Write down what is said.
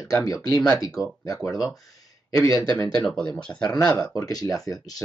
El cambio climático, ¿de acuerdo? Evidentemente no podemos hacer nada, porque si la